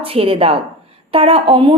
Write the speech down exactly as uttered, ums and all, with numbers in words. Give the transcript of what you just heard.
ছেড়ে দাও, তারা অমন।